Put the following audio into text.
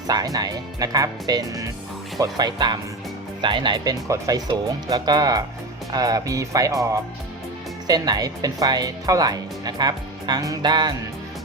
สายไหนนะครับ เป็นขดไฟต่ำสายไหนเป็นขดไฟสูง แล้วก็ มีไฟออก เส้นไหนเป็นไฟเท่าไหร่นะครับ ทั้งด้าน